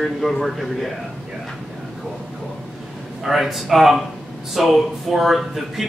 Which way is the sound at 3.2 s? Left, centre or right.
Centre.